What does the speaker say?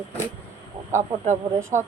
কাপড় টাপড়ে সব।